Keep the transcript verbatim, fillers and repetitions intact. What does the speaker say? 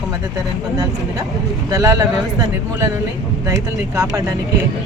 మద్దతు ధరను పొందాల్సిందిగా, దళాల వ్యవస్థ నిర్మూలనని, రైతుల్ని కాపాడడానికి.